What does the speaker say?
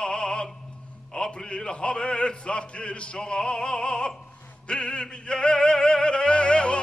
Ապրիր հավերժ ծաղկիր շողա, իմ Երևան։